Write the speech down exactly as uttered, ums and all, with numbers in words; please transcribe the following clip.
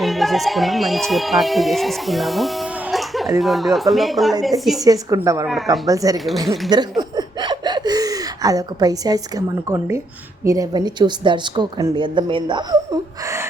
చేసేసుకున్నాం, మంచిగా పార్టీ చేసేసుకున్నాము. అదిగోండి, ఒకళ్ళు ఒకళ్ళు అయితే కిస్ చేసుకుంటాం అనమాట కంపల్సరీగా మేమిద్దరం. అదొక పైశాచికం అనుకోండి. మీరు అవన్నీ చూసి దడుచుకోకండి, అర్థమైందా?